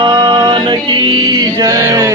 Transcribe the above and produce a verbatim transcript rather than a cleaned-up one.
કી જય.